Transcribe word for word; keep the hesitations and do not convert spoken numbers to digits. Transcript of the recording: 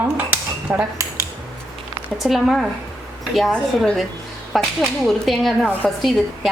தட வச்சிடலாமா? யார் சொல்கிறது? ஃபஸ்ட்டு வந்து ஒரு தேங்காய் தான் ஃபஸ்ட்டு. இது.